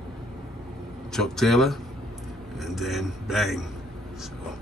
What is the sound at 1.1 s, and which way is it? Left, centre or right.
Speech, centre.